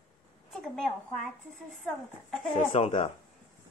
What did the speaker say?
这个没有花，这是送的。谁送的？